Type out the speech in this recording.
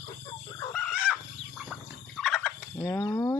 โอ้